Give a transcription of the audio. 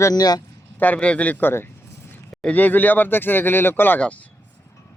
নিয়ে তারপরে এগুলি করে। এই যে এগুলি আবার দেখছেন, এগুলি হলো কলা গাছ।